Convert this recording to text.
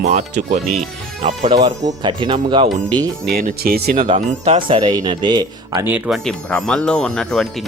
మార్చుకొని, అప్పటి వరకు కఠినంగా ఉండి నేను చేసినదంతా సరైనదే అనేటువంటి భ్రమల్లో ఉన్నటువంటి.